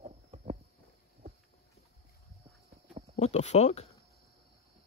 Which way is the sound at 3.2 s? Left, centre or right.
Left.